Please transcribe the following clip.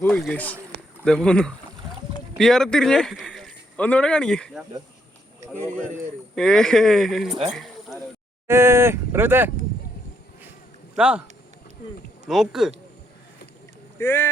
പോയി ഗൈസ്, ദേ പോന്നു. പിആർ തിരിഞ്ഞേ, ഒന്നുകൂടെ കാണിക്കേ. ഏ പ്രവിതേ, നോക്ക്.